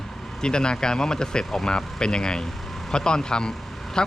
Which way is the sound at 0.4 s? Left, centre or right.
Left.